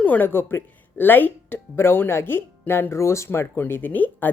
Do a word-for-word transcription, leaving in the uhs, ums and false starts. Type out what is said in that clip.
ಒಣಗೊಬ್ಬರಿ light brown ಆಗಿ ನಾನು roast ಮಾಡ್ಕೊಂಡಿದ್ದೀನಿ.